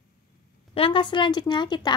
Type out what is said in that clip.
Langkah selanjutnya kita